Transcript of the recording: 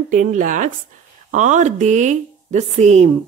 10 lakhs. Are they the same?